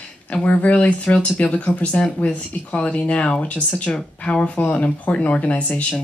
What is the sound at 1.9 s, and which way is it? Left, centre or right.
Speech, left.